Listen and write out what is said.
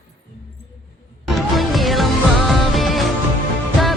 കുഞ്ഞിളം വാവേ.